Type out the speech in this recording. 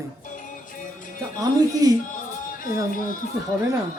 তা আমি কি এরকম কিছু হবে না?